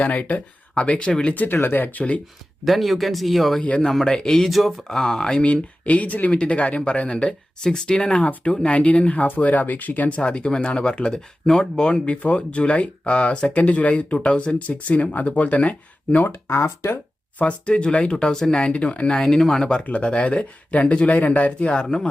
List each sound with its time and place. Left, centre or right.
0.0 s speech: left
1.2 s speech: left
2.6 s speech: centre
3.6 s speech: left
3.8 s speech: centre
4.9 s speech: centre
5.8 s speech: left
10.2 s speech: left
16.5 s speech: left
17.3 s speech: left
18.7 s speech: left
19.2 s speech: centre
19.8 s speech: left
21.9 s speech: centre